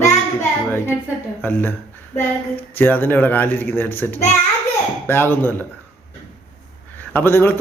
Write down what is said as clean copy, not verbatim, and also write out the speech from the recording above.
അല്ല, അതിനെവിടെ കാലിരിക്കുന്ന ഹെഡ്സെറ്റ് ബാഗൊന്നുമല്ല. അപ്പൊ നിങ്ങൾ.